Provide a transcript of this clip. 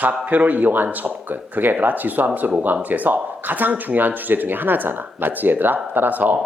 좌표를 이용한 접근. 그게 얘들아 지수함수, 로그함수에서 가장 중요한 주제 중에 하나잖아. 맞지 얘들아? 따라서